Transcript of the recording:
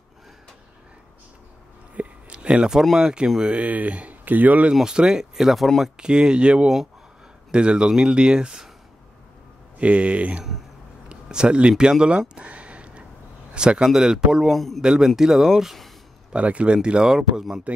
En la forma que yo les mostré, es la forma que llevo desde el 2010 limpiándola, sacándole el polvo del ventilador para que el ventilador pues mantenga.